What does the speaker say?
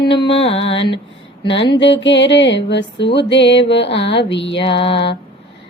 માન, નંદ ઘેરે વસુદેવ આવ્યા.